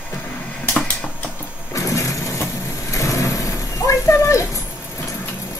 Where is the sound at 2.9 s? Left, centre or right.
Left.